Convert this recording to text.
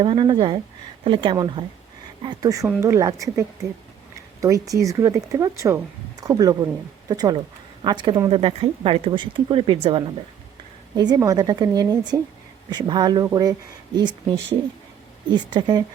বানানো যায় তাহলে কেমন হয়। এত সুন্দর লাগছে দেখতে। তো এই চিজগুলো দেখতে পাচ্ছ, খুব লোভনীয়। তো চলো আজকে তোমাদের দেখাই বাড়িতে বসে কী করে পিৎজা বানাবে। এই যে ময়দাটাকে নিয়ে নিয়েছি, বেশ ভালো করে ইস্ট মিশিয়ে ইস্টটাকে।